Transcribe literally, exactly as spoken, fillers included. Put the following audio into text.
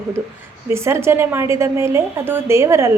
ವಿಸರ್ಜನೆ ಮಾಡಿದ ಮೇಲೆ ಅದು ದೇವರಲ್ಲ.